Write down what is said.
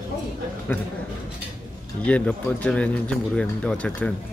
이게 몇 번째 메뉴인지 모르겠는데 어쨌든.